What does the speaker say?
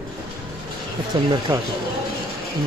حتى الميركاتو.